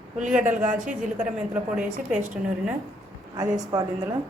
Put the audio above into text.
ఉల్లిగడ్డలు కాల్చి జీలకర్ర మెంతుల పొడి వేసి పేస్ట్ నూరిన అది వేసుకోవాలి ఇందులో.